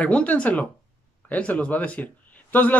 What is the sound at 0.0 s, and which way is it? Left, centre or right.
Speech, centre.